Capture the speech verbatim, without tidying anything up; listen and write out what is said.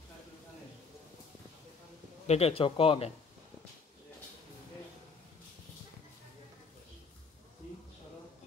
Kayak Joko kayak.